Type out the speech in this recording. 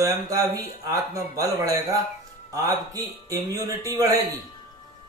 स्वयं का भी आत्मबल बढ़ेगा, आपकी इम्यूनिटी बढ़ेगी।